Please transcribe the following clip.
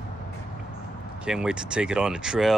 Can't wait to take it on the trail.